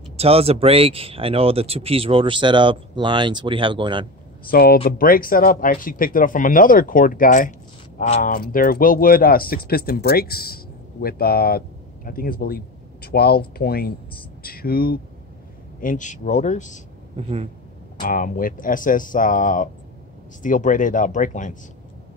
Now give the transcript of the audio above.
Tell us the brake. I know the two-piece rotor setup, lines. What do you have going on? So the brake setup, I actually picked it up from another Accord guy. They're Wilwood 6-piston brakes with, I think it's believed 12.2 inch rotors with SS steel braided brake lines.